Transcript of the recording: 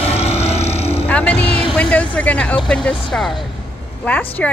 How many windows are going to open to start? Last year